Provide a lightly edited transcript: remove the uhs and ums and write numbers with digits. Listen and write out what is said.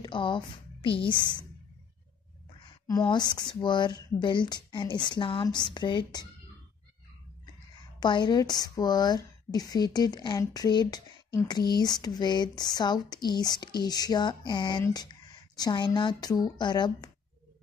Of peace. Mosques were built and Islam spread. Pirates were defeated and trade increased with Southeast Asia and China through Arab.